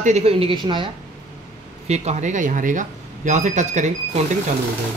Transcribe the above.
देखो इंडिकेशन आया, फेक कहाँ रहेगा, यहाँ रहेगा, यहाँ से टच करेंगे काउंटिंग चालू हो जाएगी।